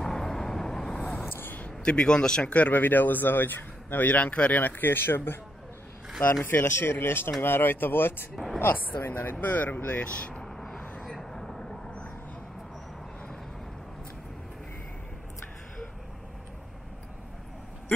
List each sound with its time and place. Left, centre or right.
0.0 s vehicle: centre
1.3 s a sound: left
1.9 s speech: centre
2.4 s speech: left
4.1 s speech: left
6.4 s speech: left
9.9 s speech: left
10.4 s vehicle: centre